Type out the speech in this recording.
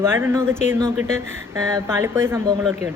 ഒരുപാടെണ്ണമൊക്കെ ചെയ്ത് നോക്കിയിട്ട് പാളിപ്പോയ സംഭവങ്ങളൊക്കെ ഉണ്ട്.